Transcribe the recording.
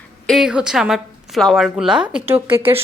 এই হচ্ছে আমার ফ্লাওয়ারগুলা, একটু কেকের।